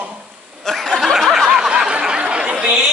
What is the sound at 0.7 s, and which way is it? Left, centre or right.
Snicker, centre.